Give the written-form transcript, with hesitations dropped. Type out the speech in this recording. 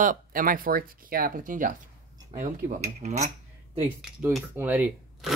É mais forte que a platinha de aço. Mas vamos que vamos, né? Vamos lá. 3, 2, 1, let it.